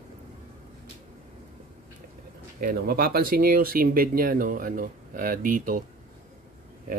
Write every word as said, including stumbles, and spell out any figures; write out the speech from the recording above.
Ayan, no, mapapansin niyo yung SIM bed niya, no, ano, uh, dito.